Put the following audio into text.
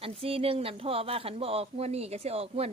อัน41นั่นพ่อว่าคันบ่ออกงวดนี้ก็สิออกงวด